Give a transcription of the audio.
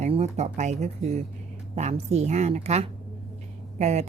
งวดต่อไปก็คือ3 4 5นะคะ เกิด